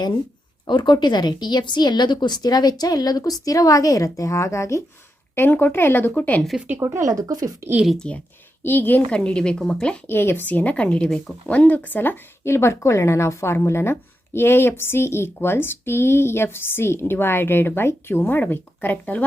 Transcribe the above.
10 ಅವ್ರು ಕೊಟ್ಟಿದ್ದಾರೆ. TFC ಎಲ್ಲದಕ್ಕೂ ಸ್ಥಿರ ವೆಚ್ಚ, ಎಲ್ಲದಕ್ಕೂ ಸ್ಥಿರವಾಗೇ ಇರುತ್ತೆ. ಹಾಗಾಗಿ 10 ಕೊಟ್ಟರೆ ಎಲ್ಲದಕ್ಕೂ 10, 50 ಕೊಟ್ಟರೆ ಎಲ್ಲದಕ್ಕೂ 50, ಈ ರೀತಿಯಾಗಿ. ಈಗೇನು ಕಂಡುಹಿಡಿಬೇಕು ಮಕ್ಕಳೇ? AFಸಿಯನ್ನು ಕಂಡುಹಿಡಿಬೇಕು. ಒಂದು ಸಲ ಇಲ್ಲಿ ಬರ್ಕೊಳ್ಳೋಣ ನಾವು ಫಾರ್ಮುಲಾನ. AFC equals TFC divided by Q ಮಾಡಬೇಕು, ಕರೆಕ್ಟ್ ಅಲ್ವಾ?